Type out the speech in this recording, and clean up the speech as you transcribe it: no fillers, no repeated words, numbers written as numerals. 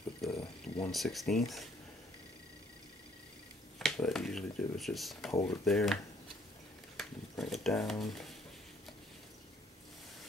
With the 1/16. What I usually do is just hold it there and bring it down.